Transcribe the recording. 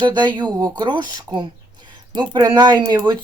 Додаю в окрошку, ну, принаймні в.